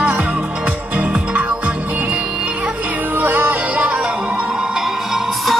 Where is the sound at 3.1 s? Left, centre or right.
Right.